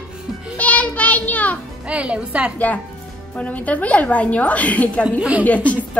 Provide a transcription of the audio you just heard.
Ve al baño. Órale, usar, ya. Bueno, mientras voy al baño y camino media chistosa.